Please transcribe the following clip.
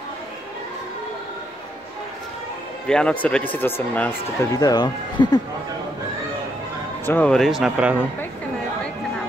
Vianoce 2018, toto je video. Čo hovoríš na Prahu? Pekné, pekná.